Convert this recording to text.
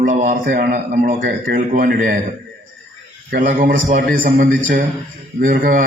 വാർത്തയാണ് നമ്മളൊക്കെ കേൾക്കുവാനിടയായത്. കേരള കോൺഗ്രസ് പാർട്ടിയെ സംബന്ധിച്ച് ദീർഘകാല